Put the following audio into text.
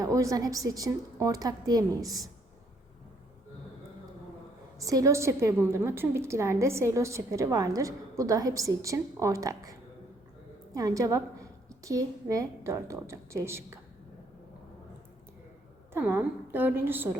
O yüzden hepsi için ortak diyemeyiz. Selüloz çeperi bulundurma. Tüm bitkilerde selüloz çeperi vardır. Bu da hepsi için ortak. Yani cevap 2 ve 4 olacak, C şıkkı. Tamam. Dördüncü soru.